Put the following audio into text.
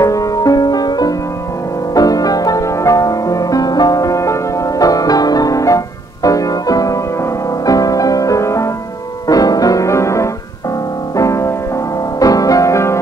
(no speech)